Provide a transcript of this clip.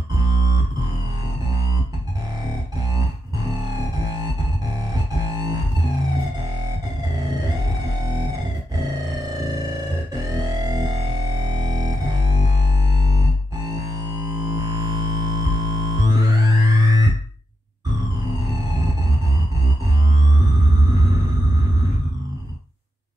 (no speech)